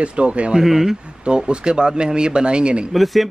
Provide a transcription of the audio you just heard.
Stock है हमारे पास, तो उसके बाद में हम ये बनाएंगे नहीं। मतलब सेम।